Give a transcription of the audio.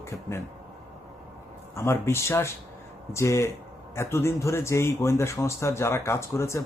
নেন। আমার বিশ্বাস যে এতদিন ধরে যেই গোয়েন্দা সংস্থার যারা কাজ করেছে,